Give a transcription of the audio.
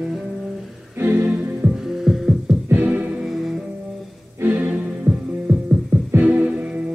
(no speech)